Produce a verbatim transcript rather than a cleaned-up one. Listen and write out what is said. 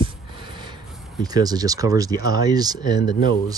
because it just covers the eyes and the nose.